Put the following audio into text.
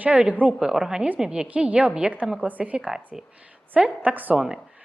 Групи організмів, які є об'єктами класифікації. Це таксони.